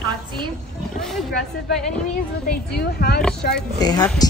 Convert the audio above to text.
Not aggressive by any means, but they do have sharp They have